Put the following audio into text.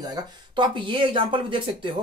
जाएगा। तो आप ये एग्जाम्पल भी देख सकते हो।